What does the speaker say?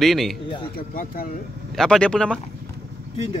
Ini. Iya. Cikal bakal. Apa dia pung nama? Twinde.